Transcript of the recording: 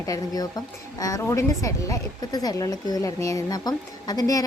ആയിട്ടായിരുന്നു ക്യൂ. അപ്പം റോഡിന്റെ സൈഡിലല്ല, ഇപ്പോഴത്തെ സൈഡിലുള്ള ക്യൂവിലായിരുന്നു ഞാൻ നിന്നത്. അപ്പം അതിന്റെ.